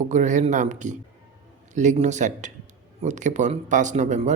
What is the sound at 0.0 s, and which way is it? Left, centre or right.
Speech, right.